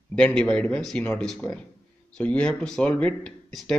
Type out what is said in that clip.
Then divide by C naught square. So you have to solve it step.